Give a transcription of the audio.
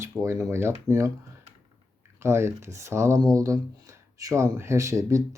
Hiçbir oynama yapmıyor. Gayet de sağlam oldu. Şu an her şey bitti.